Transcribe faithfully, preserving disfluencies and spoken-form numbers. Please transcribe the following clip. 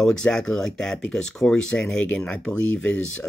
Exactly like that, because Cory Sandhagen, I believe, is